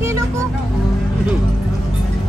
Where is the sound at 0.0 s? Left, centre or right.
Centre.